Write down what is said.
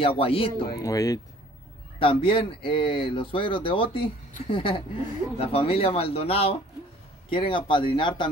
Y a Guayito. Guayito. También los suegros de Oti, la familia Maldonado, quieren apadrinar también.